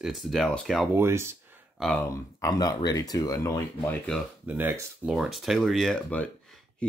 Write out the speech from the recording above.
It's the Dallas Cowboys. I'm not ready to anoint Micah the next Lawrence Taylor yet, but he